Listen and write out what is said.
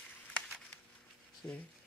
See?